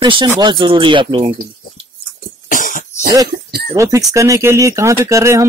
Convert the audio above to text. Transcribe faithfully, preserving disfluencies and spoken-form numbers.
बहुत जरूरी है आप लोगों के लिए। एक रो फिक्स करने के लिए कहाँ पे कर रहे हैं हम?